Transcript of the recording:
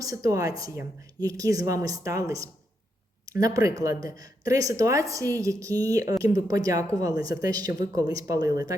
Ситуаціям, які з вами стались. Наприклад, три ситуації, яким ви подякували за те, що ви колись палили. Так?